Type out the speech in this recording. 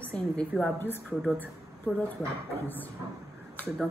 Saying it, if you abuse product, product will abuse you. So don't.